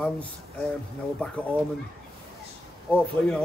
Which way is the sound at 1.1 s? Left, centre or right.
Centre.